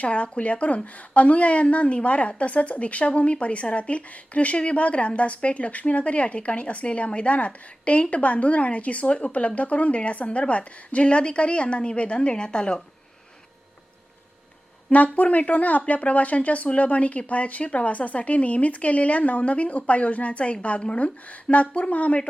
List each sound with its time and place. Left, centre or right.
0.0 s a woman's voice: left
14.8 s a woman's voice: left